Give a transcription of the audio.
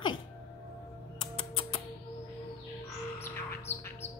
Hi.